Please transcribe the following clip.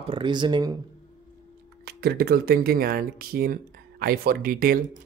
Reasoning, critical thinking, and keen eye for detail.